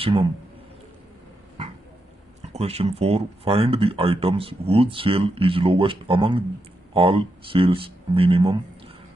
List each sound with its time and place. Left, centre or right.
0.0 s speech: centre
2.5 s speech: right